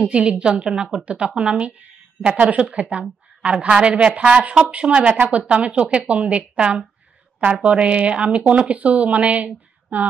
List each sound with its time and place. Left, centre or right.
0.0 s speech: right